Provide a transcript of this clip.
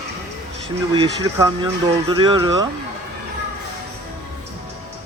Şimdi bu yeşil kamyonu dolduruyorum.